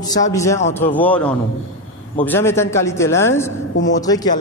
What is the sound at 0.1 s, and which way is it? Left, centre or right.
A man's voice, centre.